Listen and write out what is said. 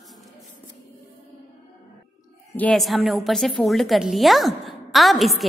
Yes, हमने ऊपर से फोल्ड कर लिया। अब इसके